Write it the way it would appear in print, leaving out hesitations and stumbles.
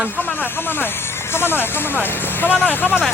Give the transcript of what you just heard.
เข้ามาหน่อย เข้ามาหน่อย เข้ามาหน่อย เข้ามาหน่อย เข้ามาหน่อย เข้ามาหน่อย